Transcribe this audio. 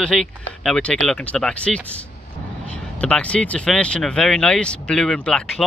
Now we take a look into the back seats. The back seats are finished in a very nice blue and black cloth.